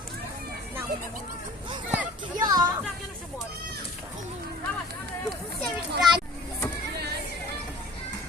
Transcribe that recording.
Ya.